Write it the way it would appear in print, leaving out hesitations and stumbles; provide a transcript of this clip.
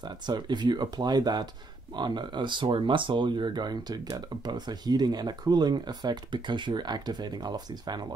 So if you apply that on a sore muscle, you're going to get both a heating and a cooling effect because you're activating all of these vanilloid.